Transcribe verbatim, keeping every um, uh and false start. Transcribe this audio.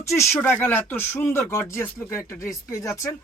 পঁচিশশো টাকা হলে এত সুন্দর গর্জিয়াস লুকের একটা ড্রেস পেয়ে যাচ্ছেন।